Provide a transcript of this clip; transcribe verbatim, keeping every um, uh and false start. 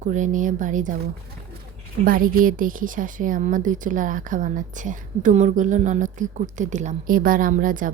করে নিয়ে বাড়ি যাব। বাড়ি গিয়ে দেখি শাশুড়ি আম্মা দুই চুলার আখা বানাচ্ছে। ডুমুরগুলো ননদকে কুটতে দিলাম। এবার আমরা যাব।